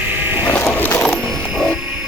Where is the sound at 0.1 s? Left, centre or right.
Right.